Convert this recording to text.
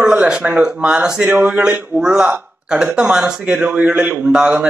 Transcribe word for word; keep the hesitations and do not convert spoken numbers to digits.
ഉള്ള ലക്ഷണങ്ങൾ മാനസിക രോഗികളിൽ ഉള്ള കടുത്ത മാനസിക രോഗികളിൽ ഉണ്ടാകുന്ന.